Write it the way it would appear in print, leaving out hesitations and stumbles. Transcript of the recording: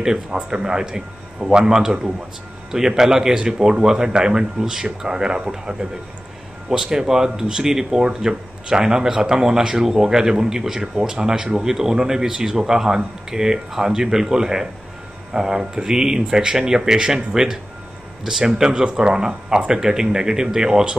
After I think 1 month और 2 months. तो ये पहला केस रिपोर्ट हुआ था diamond cruise ship का, अगर आप उठा के देखें। उसके बाद दूसरी रिपोर्ट जब चाइना में ख़त्म होना शुरू हो गया, जब उनकी कुछ रिपोर्ट्स आना शुरू हो गई, तो उन्होंने भी इस चीज़ को कहा हाँ कि हाँ जी बिल्कुल है, री इन्फेक्शन या patient with the symptoms of corona after getting negative they also।